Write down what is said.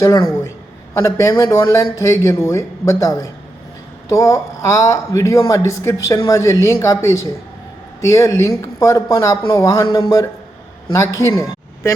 ચલણ હોય અને પેમેન્ટ ઓનલાઈન થઈ ગયેલું હોય બતાવે. તો આ વિડીયોમાં ડિસ્ક્રિપ્શનમાં જે લિંક આપી છે તે લિંક પર પણ આપનો વાહન નંબર નાખીને.